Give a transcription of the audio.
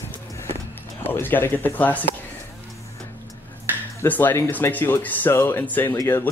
Always got to get the classic. This lighting just makes you look so insanely good.